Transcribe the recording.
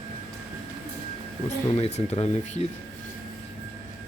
Основний центральний вхід.